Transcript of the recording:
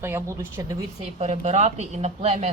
Я буду ще дивитися і перебирати, і на плем'я.